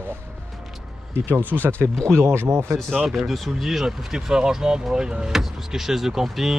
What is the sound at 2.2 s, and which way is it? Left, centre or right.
Speech, right.